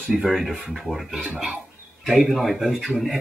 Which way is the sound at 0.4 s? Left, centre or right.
Centre.